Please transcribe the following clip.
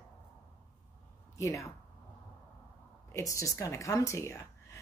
You know, it's just going to come to you.